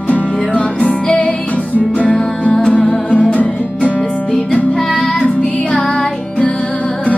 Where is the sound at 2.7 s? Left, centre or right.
Left.